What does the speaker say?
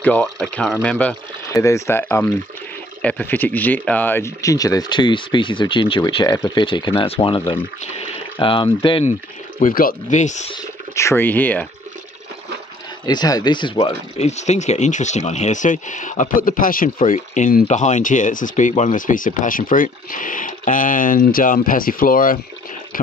Got, I can't remember. There's that epiphytic ginger. There's two species of ginger which are epiphytic, and that's one of them. Then we've got this tree here. Things get interesting on here. So I put the passion fruit in behind here. It's one of the species of passion fruit, and Passiflora.